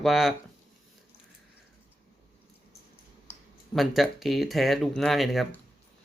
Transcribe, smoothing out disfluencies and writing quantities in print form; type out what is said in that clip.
ว่า มันจะเก๊แท้ดูง่ายนะครับ